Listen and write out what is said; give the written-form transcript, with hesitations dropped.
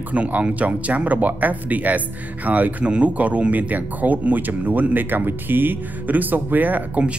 ក្នុងអង្គចងចាំរបស់ FDS ហើយក្នុងនោះក៏រួមមានទាំង code មួយចំនួននៃកម្មវិធីឬ software កុំព្យូ។